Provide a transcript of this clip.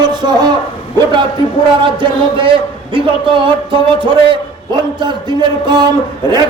সহ গোটা ত্রিপুরা রাজ্যের মধ্যে বিগত অর্থ বছরে 50 দিনের কম।